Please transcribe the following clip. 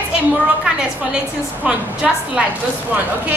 A Moroccan exfoliating sponge just like this one, okay?